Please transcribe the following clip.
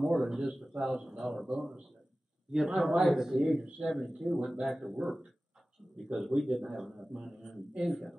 More than just a $1,000 bonus. Yeah, My wife at the age of 72 went back to work because we didn't have enough money in income.